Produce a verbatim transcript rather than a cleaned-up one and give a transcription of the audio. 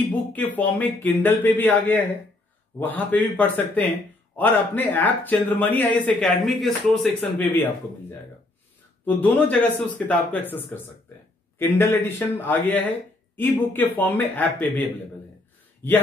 Book के form में Kindle पे भी आ गया है, वहां पे भी पढ़ सकते हैं, और अपने app Chandramani I A S academy के स्टोर सेक्शन पे भी आपको मिल जाएगा। तो दोनों जगह से उस किताब को एक्सेस कर सकते हैं। किंडल एडिशन आ गया है, ई बुक के फॉर्म में ऐप पे भी अवेलेबल है। यह।